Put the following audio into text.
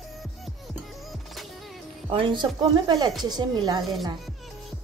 और इन सबको हमें पहले अच्छे से मिला लेना है।